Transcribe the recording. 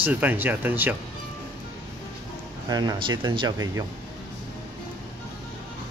示范一下灯效，还有哪些灯效可以用？